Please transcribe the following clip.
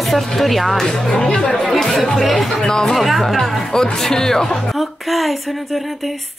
Sartoriale. No, vabbè. Oddio. Ok, sono tornata in